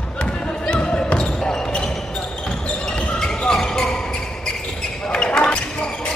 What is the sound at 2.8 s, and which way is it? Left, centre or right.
Basketball bounce, centre.